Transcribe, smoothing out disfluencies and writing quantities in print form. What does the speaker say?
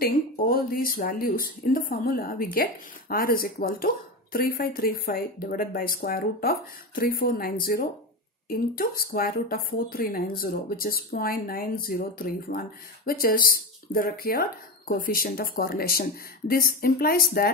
Putting all these values in the formula, we get R is equal to 3535 divided by square root of 3490 into square root of 4390, which is 0.9031, which is the required coefficient of correlation. This implies that